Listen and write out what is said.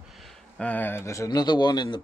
There's another one in the